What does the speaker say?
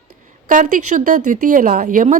कार्तिक शुद्ध द्वितीयेला यम.